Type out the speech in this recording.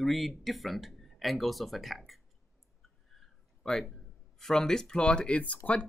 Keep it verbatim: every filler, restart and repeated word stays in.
Three different angles of attack. Right. From this plot, it's quite